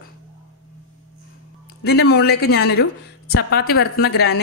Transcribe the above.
ഇതിന്റെ മുകളിലേക്ക് ഞാനൊരു ചപ്പാത്തി പരത്തുന്ന ഗ്രാനൈറ്റ്